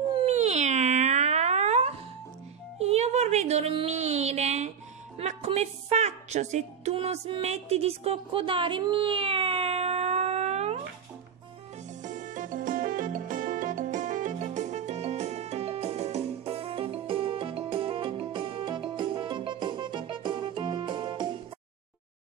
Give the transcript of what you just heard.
Miau. Io vorrei dormire, ma come faccio se tu non smetti di scoccodare? Miau.